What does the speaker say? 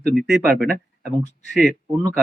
নিতেই পারবে না এবং সে অন্য।